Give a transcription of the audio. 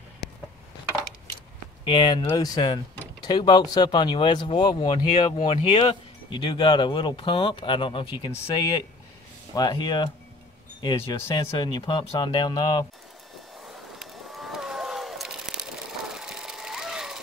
And loosen two bolts up on your reservoir, one here, one here. You do got a little pump. I don't know if you can see it. Right here is your sensor and your pumps on down there.